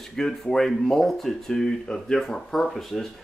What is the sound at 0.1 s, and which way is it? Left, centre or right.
Speech, centre.